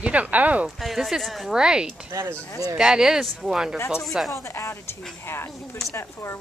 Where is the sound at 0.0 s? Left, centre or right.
Right.